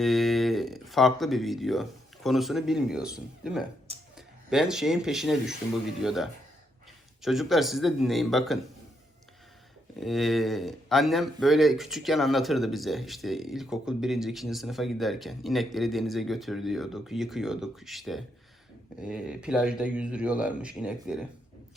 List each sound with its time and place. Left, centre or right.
0.0 s speech: centre
3.9 s a sound: right
4.4 s speech: centre
10.0 s speech: centre